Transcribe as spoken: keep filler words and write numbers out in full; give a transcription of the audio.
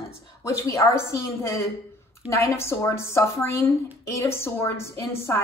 Which we are seeing the Nine of Swords suffering, Eight of Swords in silence.